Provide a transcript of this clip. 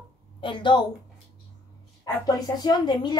El Dow. Actualización de 1000.